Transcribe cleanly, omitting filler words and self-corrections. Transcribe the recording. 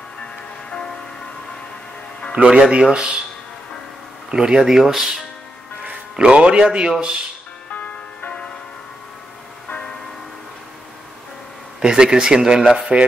Gloria a Dios, gloria a Dios, gloria a Dios. Desde Creciendo en la Fe.